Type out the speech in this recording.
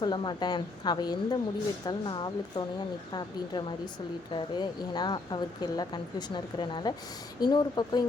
சொல்ல மாட்டேன், அவள் எந்த முடிவு எடுத்தாலும் நான் அவளுக்கு துணையாக நிற்பேன் அப்படின்ற மாதிரி சொல்லிடுறாரு. ஏன்னா அவருக்கு எல்லா கன்ஃபியூஷனும் இருக்கிறனால. இன்னொரு பக்கம்.